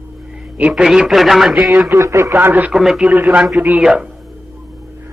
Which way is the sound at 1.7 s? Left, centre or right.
Right.